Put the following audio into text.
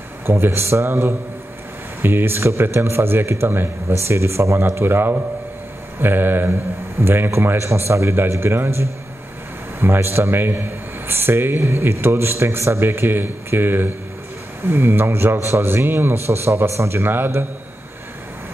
Conversando, e é isso que eu pretendo fazer aqui também. Vai ser de forma natural. Venho com uma responsabilidade grande, mas também sei e todos têm que saber que não jogo sozinho, não sou salvação de nada.